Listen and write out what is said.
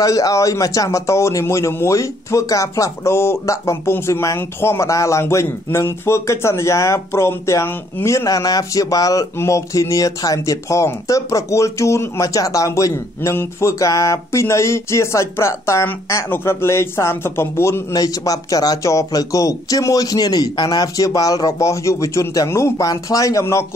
រូវឲ្យម្ចាស់ម៉ូតូនីមួយៗធ្វើការផ្លាស់ប្ដូរដាក់បំពង់ស៊ីម៉ាំងធម្មតាឡើងវិញ និងធ្វើកិច្ចសន្យាព្រមទាំងមានអាណាព្យាបាលមកធានាថែមទៀតផង ទើបប្រគល់ជូនម្ចាស់ដើមវិញ និងធ្វើការពិន័យជាសាច់ប្រាក់តាមអនុក្រឹត្យលេខ39នៃច្បាប់ចរាចរណ៍ផ្លូវគោក។ ជាមួយគ្នានេះ អាណាព្យាបាលរបស់យុវជនទាំងនោះបានថ្លែងអំណរ